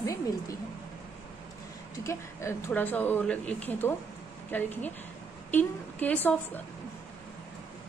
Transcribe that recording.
हमें मिलती है। ठीक है, थोड़ा सा और लिखें तो क्या लिखेंगे, in case of.